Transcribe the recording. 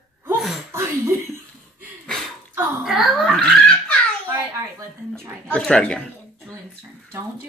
Oh. All right, let him try again. Let's try it again. Julian's turn. Don't do